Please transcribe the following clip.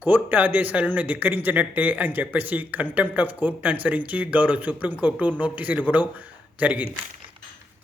Court ఆదేశాలను ధిక్కరించినట్టే అని చెప్పేసి కంటెంప్ట్ ఆఫ్ కోర్టును అనుసరించి గౌరవ సుప్రీంకోర్టు నోటీసులు ఇవ్వడం జరిగింది.